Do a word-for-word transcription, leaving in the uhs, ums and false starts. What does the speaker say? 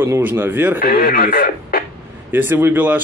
Нужно, вверх или вниз. Если выбила.